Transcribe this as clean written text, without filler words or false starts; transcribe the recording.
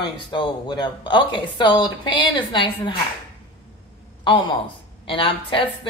On your stove or whatever. Okay, so the pan is nice and hot. Almost. And I'm testing.